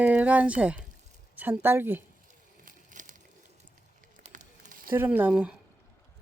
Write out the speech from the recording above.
빨간색 산딸기, 드름나무.